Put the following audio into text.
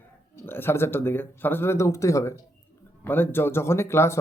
4:30টার দিকে, 4:30টায় তো উঠতেই হবে। মানে যখনই ক্লাস।